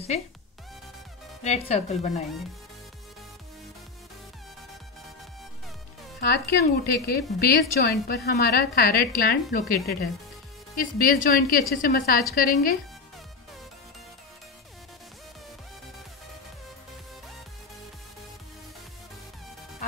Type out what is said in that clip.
से red circle बनाएंगे। हाथ के अंगूठे के बेस जॉइंट पर हमारा thyroid gland located है। इस बेस जॉइंट की अच्छे से मसाज करेंगे।